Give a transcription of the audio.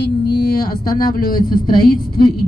Не останавливается строительство.